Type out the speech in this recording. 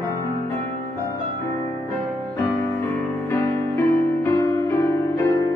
(no speech)